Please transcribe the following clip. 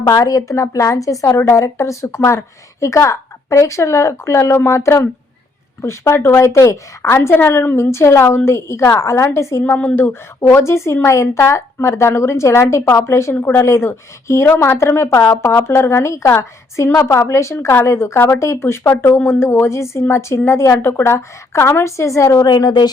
భారీ ఎత్తున ప్లాన్ చేశారు డైరెక్టర్ సుకుమార్. ఇక ప్రేక్షకులలో మాత్రం పుష్ప 2 అయితే అంచనాలను మించేలా ఉంది. ఇక అలాంటి సినిమా ముందు ఓజీ సినిమా ఎంత, మరి దాని గురించి ఎలాంటి పాపులేషన్ కూడా లేదు. హీరో మాత్రమే పాపులర్ కానీ ఇక సినిమా పాపులేషన్ కాలేదు. కాబట్టి పుష్ప 2 ముందు ఓజీ సినిమా చిన్నది అంటూ కూడా కామెంట్స్ చేశారు రేణుదేశాయ్.